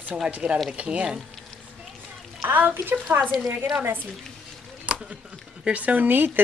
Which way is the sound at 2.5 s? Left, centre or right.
Right.